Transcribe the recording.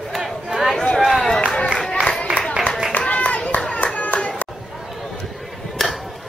Nice throw.